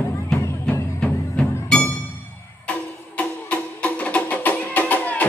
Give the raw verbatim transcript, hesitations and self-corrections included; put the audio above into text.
(no speech)